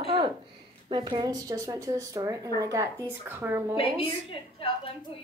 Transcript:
Up. My parents just went to the store and they got these caramels. Maybe you should tell them who.